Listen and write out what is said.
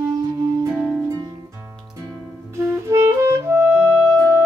(no speech)